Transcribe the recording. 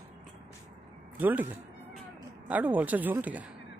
ଝୁଲ ଟିକେ, ଆଉ ଟିକେ ଭଲସେ ଝୁଲ ଟିକେ।